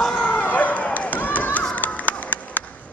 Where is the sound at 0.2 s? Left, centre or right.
Left.